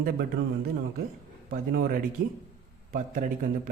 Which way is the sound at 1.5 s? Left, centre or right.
Right.